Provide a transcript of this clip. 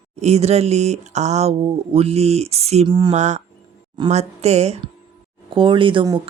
ಇದರಲ್ಲಿ ಹಾವು, ಹುಲಿ, ಸಿಂಹ ಮತ್ತೆ ಕೋಳಿದು ಮುಖ.